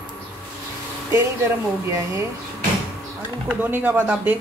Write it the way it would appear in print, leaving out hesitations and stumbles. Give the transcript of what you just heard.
तेल गरम हो गया है। आलू को धोने के बाद आप देख